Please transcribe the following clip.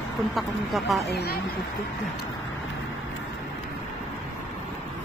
Punta kami kakain.